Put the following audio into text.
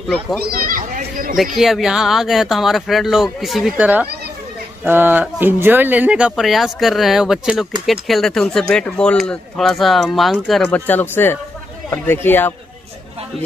लोग को। देखिए अब यहाँ आ गए हैं तो हमारे फ्रेंड लोग किसी भी तरह इंजॉय लेने का प्रयास कर रहे हैं। बच्चे लोग क्रिकेट खेल रहे थे, उनसे बैट बॉल थोड़ा सा मांग कर बच्चा लोग से। और देखिए आप।